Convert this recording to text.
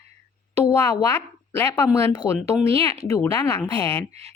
ตัววัดและประเมินผลตรงนี้อยู่ด้านหลังแผน